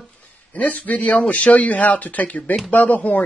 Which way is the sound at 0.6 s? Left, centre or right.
Left.